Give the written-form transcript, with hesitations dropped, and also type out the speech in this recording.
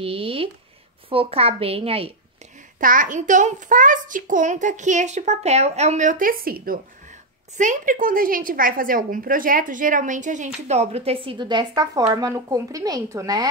Focar bem aí, tá? Então, faz de conta que este papel é o meu tecido. Sempre quando a gente vai fazer algum projeto, geralmente a gente dobra o tecido desta forma no comprimento, né?